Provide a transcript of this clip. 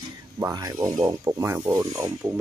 បាទហើយបងបងពុកម៉ែបងប្អូនអ៊ំពូ។